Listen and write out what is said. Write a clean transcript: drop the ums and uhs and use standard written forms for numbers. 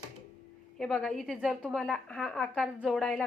हे बघा, इथे जर तुम्हाला हा आकार जोडायला.